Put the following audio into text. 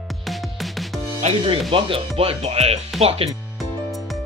I can drink a bucket of fucking.